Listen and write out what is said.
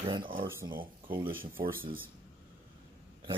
Grand Arsenal Coalition Forces. And I